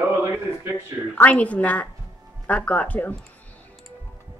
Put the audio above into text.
Oh, look at these pictures. I'm using that. I've got to.